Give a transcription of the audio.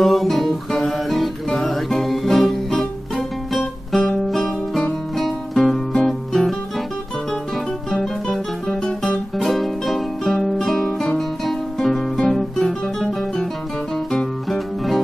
Μου Χαρικλάκη.